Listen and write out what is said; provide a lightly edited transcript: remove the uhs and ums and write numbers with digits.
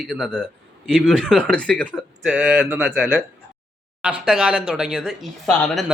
ഈ വീഡിയോ കാണിച്ചിരിക്കുന്നത് എന്തെന്ന് വെച്ചാൽ കഷ്ടകാലം തുടങ്ങിയത് ഈ സാധനം.